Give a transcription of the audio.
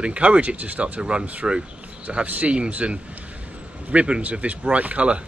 Encourage it to start to run through, to have seams and ribbons of this bright colour.